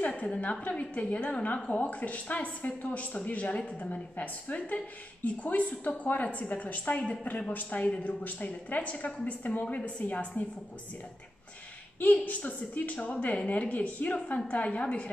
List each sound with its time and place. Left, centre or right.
0.0 s a woman's voice: left
12.0 s a woman's voice: left